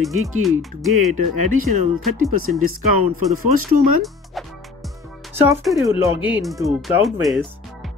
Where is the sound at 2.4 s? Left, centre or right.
Right.